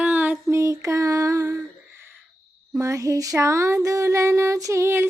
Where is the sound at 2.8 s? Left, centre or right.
Right.